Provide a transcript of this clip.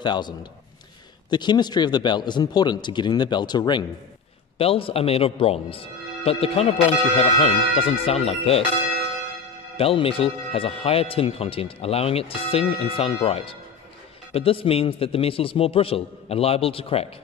Thousand. The chemistry of the bell is important to getting the bell to ring. Bells are made of bronze, but the kind of bronze you have at home doesn't sound like this. Bell metal has a higher tin content, allowing it to sing and sound bright. But this means that the metal is more brittle and liable to crack.